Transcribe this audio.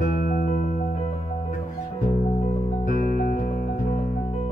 (no speech)